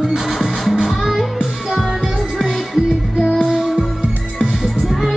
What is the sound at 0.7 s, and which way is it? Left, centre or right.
Music, centre.